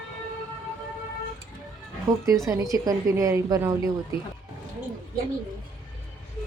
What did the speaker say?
खूप दिवसांनी चिकन बिर्याणी बनवली होती.